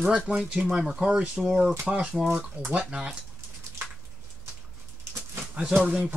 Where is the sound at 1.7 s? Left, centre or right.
Centre.